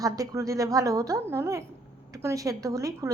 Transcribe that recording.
হাত দিয়ে খুলে দিলে ভালো হতো, নাহলে একটুখানি সেদ্ধ হলেই খুলে।